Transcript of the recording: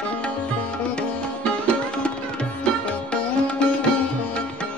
(no speech)